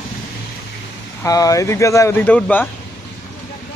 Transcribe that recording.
হ্যাঁ, এদিক দিয়ে যায়, ওদিক দিয়ে উঠবা।